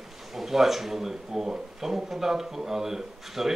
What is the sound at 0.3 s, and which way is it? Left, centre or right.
Speech, centre.